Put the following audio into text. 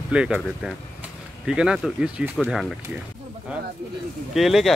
Play कर देते हैं, ठीक है ना। तो इस चीज़ को ध्यान रखिए। हाँ? केले क्या?